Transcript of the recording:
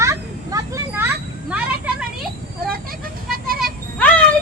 ಮಕ್ಕಳನ್ನ ಮಾರಾಟ ಮಾಡಿ ರೊಟ್ಟೆ ಕಟ್ಕೊತಾರೆ.